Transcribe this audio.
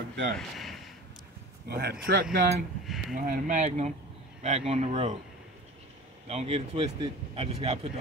Done. Gonna have the truck done. Gonna have the Magnum back on the road. Don't get it twisted. I just gotta put the